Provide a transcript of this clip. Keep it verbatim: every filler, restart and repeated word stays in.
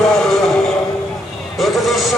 ഏകദേശം.